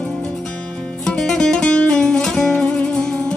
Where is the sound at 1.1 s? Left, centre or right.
Centre.